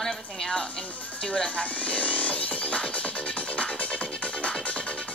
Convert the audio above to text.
Everything out and do what I have to do.